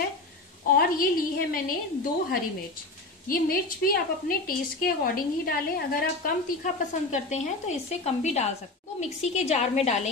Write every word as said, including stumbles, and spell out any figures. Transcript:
और ये ली है मैंने दो हरी मिर्च। ये मिर्च भी आप अपने टेस्ट के अकॉर्डिंग ही डालें, अगर आप कम तीखा पसंद करते हैं तो इससे कम भी डाल सकते हैं। तो मिक्सी के जार में डालें।